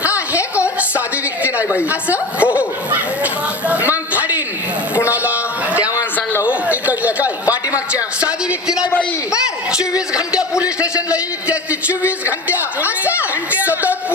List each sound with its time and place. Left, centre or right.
0.8 s music: centre
1.9 s speech: centre
3.7 s speech: centre
5.1 s a sound: centre
6.4 s speech: centre
10.3 s speech: centre